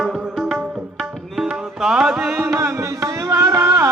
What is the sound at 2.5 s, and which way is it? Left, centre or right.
Music, right.